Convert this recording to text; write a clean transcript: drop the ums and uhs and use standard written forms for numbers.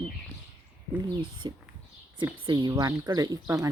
20 14 วันก็เหลืออีกประมาณ